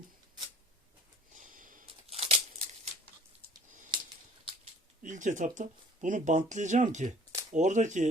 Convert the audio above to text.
İlk etapta bunu bantlayacağım ki oradaki